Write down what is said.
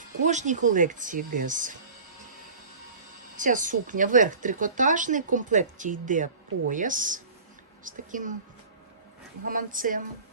В кожній колекції Guess. Ця сукня верх трикотажний, в комплекті йде пояс з таким гаманцем.